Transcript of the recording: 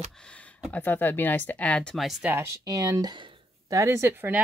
I thought that'd be nice to add to my stash. And that is it for now.